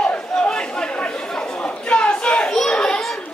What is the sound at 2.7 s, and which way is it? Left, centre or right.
Children playing, centre.